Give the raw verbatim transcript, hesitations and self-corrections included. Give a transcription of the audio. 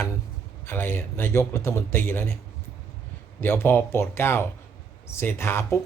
อะไรนายกรัฐมนตรีแล้วเนี่ย เดี๋ยวพอโปรดเกล้า เศรษฐาปุ๊บ